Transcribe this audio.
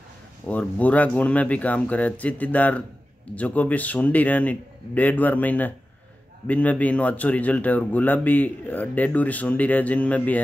और बुरा गुण में भी काम करे। चित्तीदार जो भी सुंडी रहे नी डेढ़ बार महीने बिन में भी इनो अच्छो रिजल्ट है। और गुलाबी डेडूरी सुंडी रहे जिनमें भी है।